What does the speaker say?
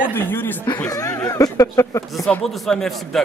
Юрий. Ой, Юрий, я прошу прощения. За свободу с вами я всегда.